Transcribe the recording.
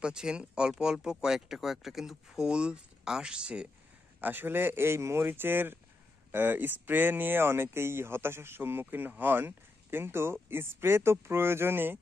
পাচ্ছেন অল্প অল্প কয়েকটা কয়েকটা কিন্তু ফুল আসছে। আসলে এই মরিচের স্প্রে নিয়ে অনেকেই হতাশার সম্মুখীন হন, কিন্তু স্প্রে তো প্রয়োজনই।